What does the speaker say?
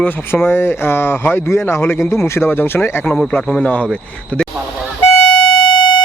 সবসময় হয় দুয়ে, না হলে কিন্তু মুর্শিদাবাদ জংশনের 1 নম্বর প্ল্যাটফর্মে নেওয়া হবে। তো।